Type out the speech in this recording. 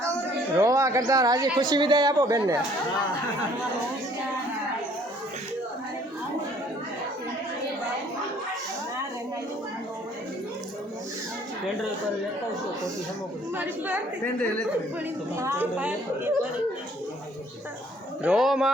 રોવા કરતા રાજી ખુશી વિદાય આપો બેનને. રોમાં.